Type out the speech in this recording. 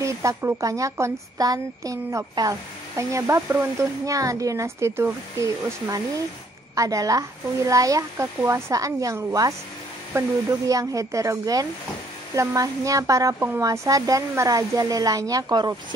Ditaklukannya Konstantinopel. Penyebab runtuhnya dinasti Turki Utsmani adalah wilayah kekuasaan yang luas, penduduk yang heterogen, lemahnya para penguasa, dan merajalelanya korupsi.